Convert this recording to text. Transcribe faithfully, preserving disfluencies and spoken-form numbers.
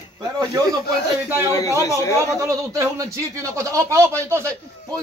Pero yo no puedo entrevistar a opa, opa, opa, opa, todos ustedes un chiste y una cosa, opa, opa, entonces, pues,